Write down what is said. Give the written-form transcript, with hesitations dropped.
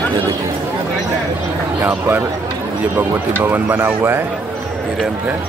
ये देखिए यहाँ पर ये भगवती भवन बना हुआ है, ये रैंप है।